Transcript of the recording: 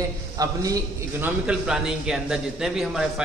अपनी economical planning के अंदर जितने भी हमारे।